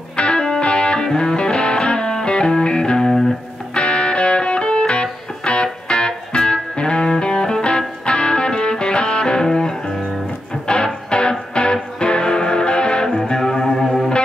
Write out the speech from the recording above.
(no speech)